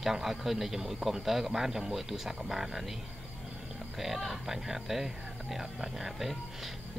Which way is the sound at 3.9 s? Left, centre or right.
Centre.